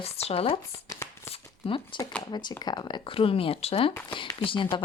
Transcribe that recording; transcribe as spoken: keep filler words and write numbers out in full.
Strzelec. No, ciekawe, ciekawe. Król mieczy, bliźnięta.